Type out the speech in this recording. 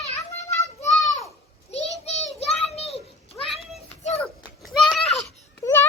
Lizzy, Johnny, 1, 2, 3.